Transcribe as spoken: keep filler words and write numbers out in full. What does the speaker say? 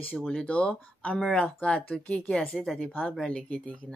Koile toh Armour of God toh ki ki ase tate bhal para likhi di kena.